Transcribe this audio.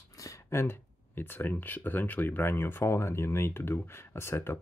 And it's essentially a brand new phone, and you need to do a setup.